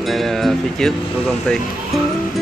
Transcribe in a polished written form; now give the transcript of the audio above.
Đây là phía trước của công ty.